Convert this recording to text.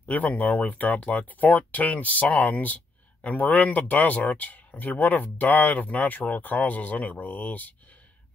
Even though we've got like 14 sons, and we're in the desert, and he would have died of natural causes anyways.